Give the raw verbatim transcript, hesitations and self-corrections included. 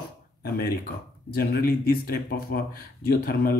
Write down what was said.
America. Generally this type of uh, geothermal.